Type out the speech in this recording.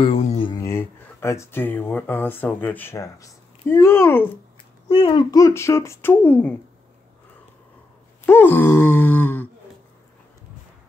I they were also good chefs. Yeah, we are good chefs too.